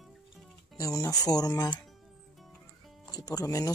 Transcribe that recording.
De una forma que por lo menos.